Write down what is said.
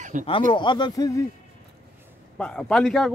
हाम्रो अध्यक्षजी पालिकाको।